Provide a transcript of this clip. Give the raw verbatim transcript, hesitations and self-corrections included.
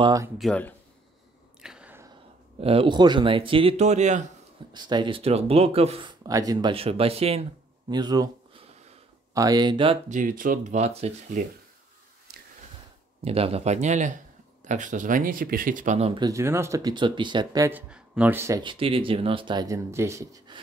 Гёль. Ухоженная территория, состоит из трех блоков, один большой бассейн внизу. Aidat девятьсот двадцать лир. Недавно подняли. Так что звоните, пишите по номеру плюс девяносто пятьсот пятьдесят пять ноль шестьдесят четыре девяносто один десять.